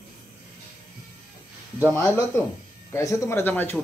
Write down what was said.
जमाए लो तुम, कैसे तुम्हारा जमाई छूट।